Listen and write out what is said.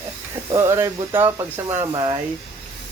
Oo, aray butaw pag sa mamay.